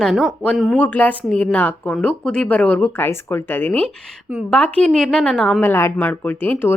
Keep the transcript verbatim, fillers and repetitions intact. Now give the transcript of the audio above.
ನಾನು ಒಂದು ಮೂರು ಗ್ಲಾಸ್ ನೀರನ್ನ ಹಾಕ್ಕೊಂಡು ಕುದಿ ಬರೋವರೆಗೂ ಕಾಯಿಸ್ಕೊಳ್ತಾ ಇದ್ದೀನಿ. ಬಾಕಿ ನೀರನ್ನ ನಾನು ಆಮೇಲೆ ಆ್ಯಡ್ ಮಾಡ್ಕೊಳ್ತೀನಿ. ತೋರಿಸ್ತೀನಿ.